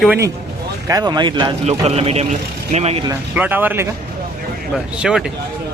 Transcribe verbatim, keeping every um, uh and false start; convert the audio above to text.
वनी, काय भाव मागितला आज लोकलला, मीडियमला? नाही मागितला. प्लॉट आवरले का? बरं, शेवट आहे.